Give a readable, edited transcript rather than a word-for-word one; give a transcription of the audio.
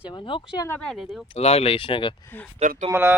हो, शेंगा बी आले देव. लागलं शेंगा. तर तुम्हाला.